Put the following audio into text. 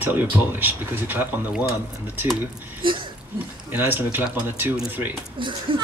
Tell you're Polish because you clap on the one and the two. In Iceland we clap on the two and the three.